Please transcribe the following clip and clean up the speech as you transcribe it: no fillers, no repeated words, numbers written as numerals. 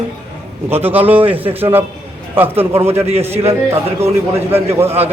গতকালও section of প্রাক্তন কর্মচারী এসেছিলেন, তাদেরকে উনি বলেছিলেন যে।